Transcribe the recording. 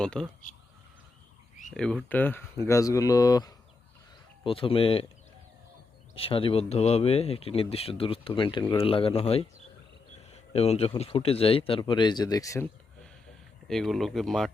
মতো। এই ভুট্টা গাছগুলো প্রথমে সারিবদ্ধভাবে একটি নির্দিষ্ট দূরত্ব মেনটেন করে লাগানো হয় এবং যখন ফুটে যায় তারপরে এই যে দেখছেন এগুলোকে মাঠ।